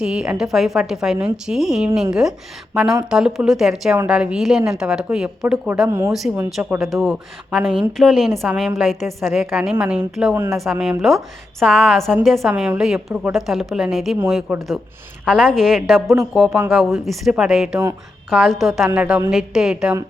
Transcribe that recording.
అంటే 5:45 నుంచి ఈవినింగ్ మనం తలుపులు తెరిచే ఉండాలి. వీలైనంత వరకు ఎప్పుడు కూడా మూసి ఉంచకూడదు. మనం ఇంట్లో లేని సమయంలో అయితే సరే, కానీ మనం ఇంట్లో ఉన్న సమయంలో సంధ్యా సమయంలో ఎప్పుడు కూడా తలుపులు అనేది మూయకూడదు. అలాగే డబ్బును కోపంగా విసిరి పడేయటం, కాలుతో తన్నడం, నెట్టేయటం.